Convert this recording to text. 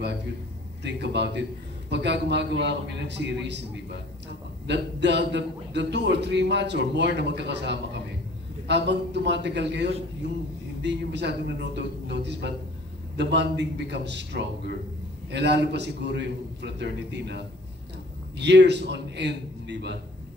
If you think about it, pagka gumagawa kami ng series, hindi ba? Opo. The 2 or 3 months or more na magkakasama kami, habang tumatagal kayo, yung hindi nyo masyadong na-notice, but the bonding becomes stronger. Eh lalo pa siguro yung fraternity na years on end, di ba?